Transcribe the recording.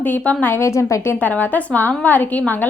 దీపం నైవేద్యం పెట్టిన తర్వాత స్వామివారికి మంగళ